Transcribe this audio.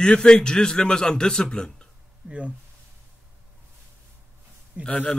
You think Julius Malema is undisciplined? Yeah. And